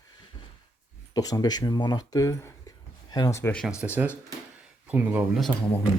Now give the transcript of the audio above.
95 min manatdır. Hər hansı bir əşyanı istəsəz, pul müqabilində saxlamaq mümkündür.